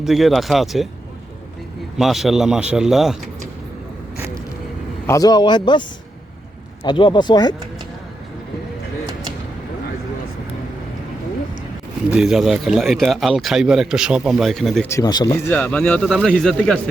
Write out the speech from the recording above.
দিকে রাখা আছে। মাশাল্লাহ মাশাল্লাহ। আজোয়া ওয়াহেদ বাস, আজোয়া বাস ওয়াহেদ। জি জাজাকাল্লাহ। এটা আল খাইবার একটা শপ আমরা এখানে দেখছি মাশাল্লাহ। হিজরা মানে অর্থাৎ আমরা হিজরা থেকে আসছি।